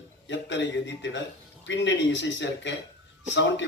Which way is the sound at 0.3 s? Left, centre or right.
Left.